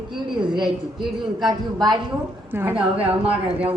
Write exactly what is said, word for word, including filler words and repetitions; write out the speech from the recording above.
કીડી જ રહેતી, કીડીને કાઢ્યું બાર્યું અને હવે અમારે રહેવું.